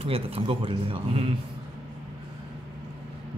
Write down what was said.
통에다 담궈 버릴래요.